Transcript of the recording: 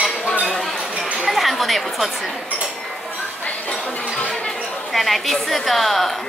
但是韩国的也不错吃。再来第四个。